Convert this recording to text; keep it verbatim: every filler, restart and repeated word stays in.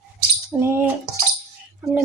અને અમને.